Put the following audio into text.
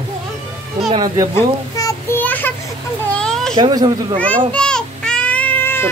কোন গান আব্বু? কেমন ছবি তুলবো বলো?